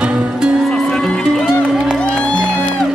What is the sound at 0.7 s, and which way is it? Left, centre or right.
Music, centre.